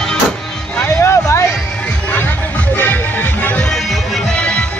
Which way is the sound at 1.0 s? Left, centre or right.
Left.